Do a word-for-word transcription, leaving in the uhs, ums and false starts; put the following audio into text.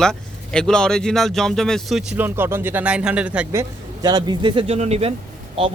এগুলো অরিজিনাল জমজমের switch loan cotton, যেটা নাইন হান্ড্রেডে থাকবে। যারা বিজনেসের জন্য নেবেন।